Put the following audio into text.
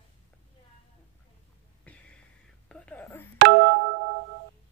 But.